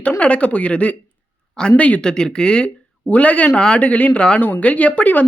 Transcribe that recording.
யுத்தம் நடக்கப் போகிறது. அந்த யுத்தத்திற்கு உலக நாடுகளின் இராணுவங்கள் எப்படி வந்து